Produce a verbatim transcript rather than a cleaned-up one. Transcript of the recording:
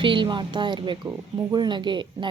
Feel ಮಾಡ್ತಾ ಇರಬೇಕು. ಮುಗುಳ್ನಗೆ.